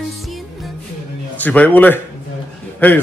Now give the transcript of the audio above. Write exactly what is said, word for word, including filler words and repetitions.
Chibai ule. Hei.